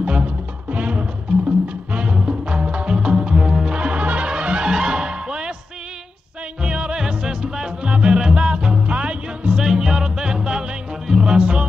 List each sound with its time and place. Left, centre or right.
0.0 s music: right
6.6 s music: right
9.6 s music: centre